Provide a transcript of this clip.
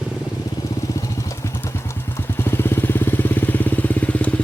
(no speech)